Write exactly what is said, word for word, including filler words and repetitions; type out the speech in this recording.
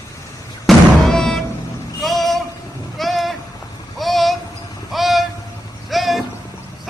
One, two, three, four, five, six.